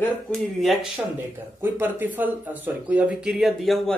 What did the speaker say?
अगर कोई रिएक्शन देकर, कोई प्रतिफल, सॉरी कोई अभिक्रिया दिया हुआ।